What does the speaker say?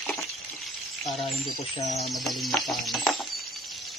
Para hindi po siya madaling mapanis.